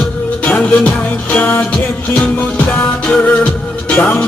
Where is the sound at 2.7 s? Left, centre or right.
Left.